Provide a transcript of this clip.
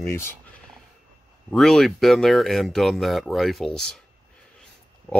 These really been there and done that rifles.